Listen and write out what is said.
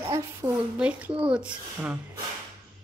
I fold my clothes.